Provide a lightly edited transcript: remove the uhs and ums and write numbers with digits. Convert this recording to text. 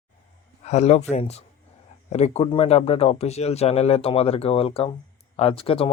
Hello friends, recruitment update official চ্যানেলে তোমাদেরকে welcome. আজকে।